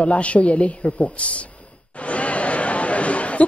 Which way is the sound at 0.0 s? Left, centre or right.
Left.